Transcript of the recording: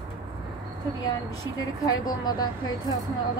Tabii yani bir şeyleri kaybolmadan kayıt altına.